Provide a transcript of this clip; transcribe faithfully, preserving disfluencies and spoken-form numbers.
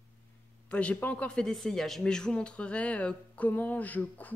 Enfin, j'ai pas encore fait d'essayage, mais je vous montrerai euh, comment je couds.